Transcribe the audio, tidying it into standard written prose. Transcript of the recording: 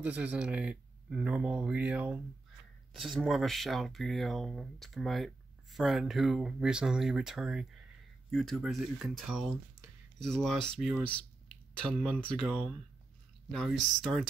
This isn't a normal video. This is more of a shout video for my friend who recently returned YouTube, as you can tell. His last video was 10 months ago. Now he's starting.